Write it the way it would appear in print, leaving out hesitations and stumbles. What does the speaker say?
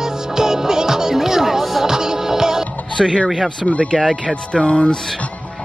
Enormous. So here we have some of the gag headstones.